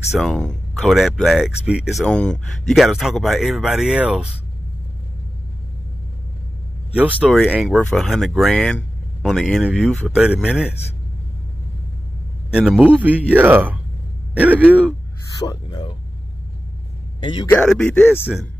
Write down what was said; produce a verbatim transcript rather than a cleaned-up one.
On Kodak Black. Speak. It's on. You gotta talk about everybody else. Your story ain't worth a hundred grand on the interview for thirty minutes. In the movie, yeah. Interview? Fuck no. And you gotta be dissing.